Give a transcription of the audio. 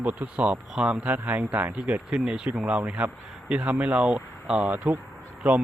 บททดสอบความท้าทายต่างๆที่เกิดขึ้นในชีวิตของเรานะครับ ที่ทำให้เรา ทุกข์ตรอม